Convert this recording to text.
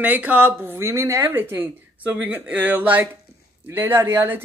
Makeup, women, everything. So we like Leyla Reality.